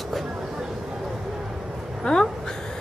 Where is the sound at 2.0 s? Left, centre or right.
Centre.